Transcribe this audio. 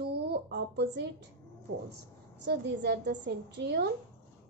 Two opposite poles. So these are the centriole.